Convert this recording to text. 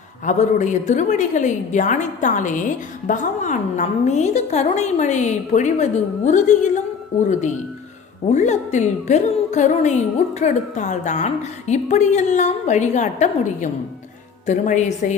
அவருடைய திருவடிகளை தியானித்தாலே பகவான் நம்மீது கருணை மழையை பொழிவது உறுதியிலும் உறுதி. உள்ளத்தில் பெருங்கருணை ஊற்றெடுத்தால்தான் இப்படியெல்லாம் வழிகாட்ட முடியும். திருமழிசை.